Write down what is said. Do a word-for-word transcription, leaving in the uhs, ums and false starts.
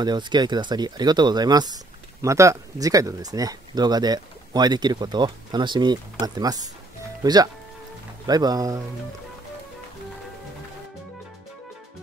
までお付き合いくださりありがとうございます。また次回のですね、動画でお会いできることを楽しみに待ってます。それじゃあ、バイバーイ。